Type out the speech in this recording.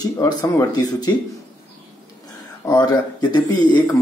और समवर्ती सूची। और यद्यपि एक